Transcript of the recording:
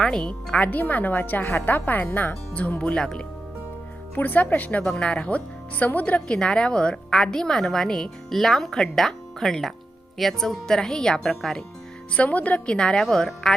पाणी आदिमानवाच्या हातापायांना झोंबू लागले. पुढचा प्रश्न बघणार आहोत. समुद्र किनाऱ्यावर आदिमानवाने लांब खड्डा खणला. याचं उत्तर आहे या प्रकारे. समुद्र किनाऱ्यावर.